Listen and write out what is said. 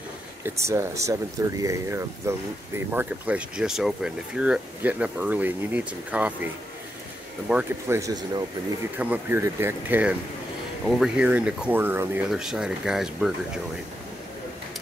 It's 7:30 a.m. The marketplace just opened. If you're getting up early and you need some coffee, the marketplace isn't open. You can come up here to deck 10, over here in the corner on the other side of Guy's Burger Joint.